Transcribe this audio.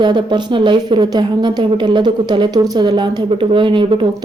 ಆದ personal life ಇರುತ್ತೆ, ಹಂಗಂತ ಹೇಳ್ಬಿಟ್ಟು ಎಲ್ಲದಕ್ಕೂ ತಲೆ ತೂರ್ಸೋದಲ್ಲ ಅಂತ ಹೇಳ್ಬಿಟ್ಟು ರೋಹಿಣಿ ಹೇಳ್ಬಿಟ್ಟು ಹೋಗ್ತಾರೆ.